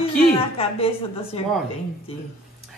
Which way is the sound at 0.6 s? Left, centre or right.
Centre.